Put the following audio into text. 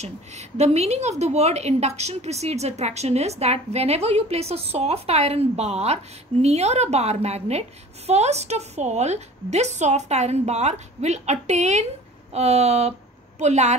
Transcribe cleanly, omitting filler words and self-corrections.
The meaning of the word induction precedes attraction is that whenever you place a soft iron bar near a bar magnet, first of all, this soft iron bar will attain polarity.